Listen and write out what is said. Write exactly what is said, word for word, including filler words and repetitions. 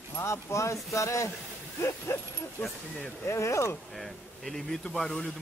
Rapaz, esse cara é... É assim mesmo. É meu? É. Ele imita o barulho do